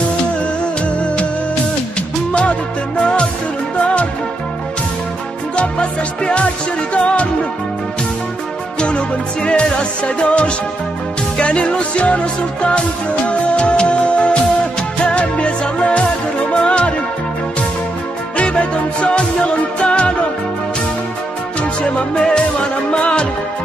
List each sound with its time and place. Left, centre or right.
3.8 s music: left
5.6 s music: left
8.7 s music: left
18.4 s music: left
21.9 s music: centre